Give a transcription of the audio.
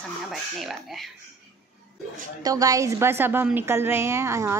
हम यहाँ बैठने वाले हैं। तो गाइस बस अब हम निकल रहे हैं यहाँ।